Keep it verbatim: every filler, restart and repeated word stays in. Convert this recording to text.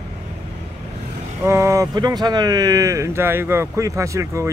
어, 부동산을 이제 이거 구입하실 그.